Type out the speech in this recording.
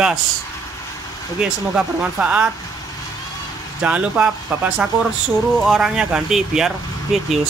Gas. Oke, semoga bermanfaat. Jangan lupa Bapak Sakur suruh orangnya ganti biar video.